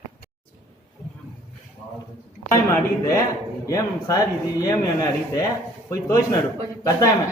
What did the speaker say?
ఆమె అడిగితే, ఏం సార్ ఇది ఏమి అని అడిగితే పోయి తోసినాడు పెద్ద ఆమె.